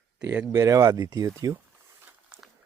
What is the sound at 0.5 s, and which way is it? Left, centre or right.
Speech, right.